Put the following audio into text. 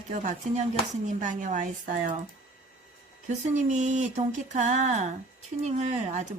박진영 교수님 방에 와 있어요. 교수님이 동키카 튜닝을 아주